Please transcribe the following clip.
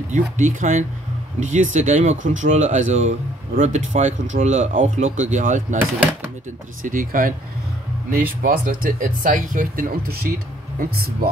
Juckt eh keinen. Und hier ist der Gamer Controller, also Rapid Fire Controller, auch locker gehalten, also damit interessiert eh keinen. Nee, Spaß, Leute, jetzt zeige ich euch den Unterschied. Und zwar.